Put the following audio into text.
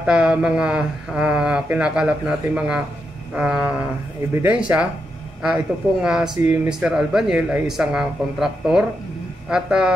Mga kinakalap natin mga ebidensya, ito po nga si Mr. Albaniel ay isang kontraktor at